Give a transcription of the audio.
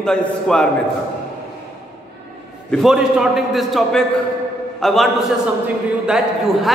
The square method. Before starting this topic, I want to say something to you that you